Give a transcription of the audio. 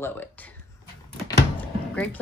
It. Great.